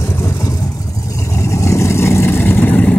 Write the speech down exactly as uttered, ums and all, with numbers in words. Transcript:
(no speech)